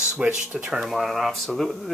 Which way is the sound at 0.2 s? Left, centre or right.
Right.